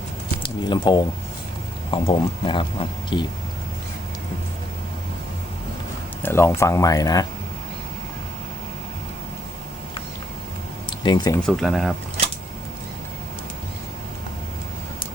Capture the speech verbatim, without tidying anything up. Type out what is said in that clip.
อันนี้ลำโพง ของผมนะครับมาขีด เดี๋ยวลองฟังใหม่นะ เด้งเสียงสุดแล้วนะครับ